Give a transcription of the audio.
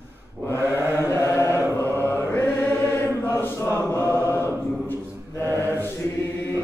Whenever in the summer moons there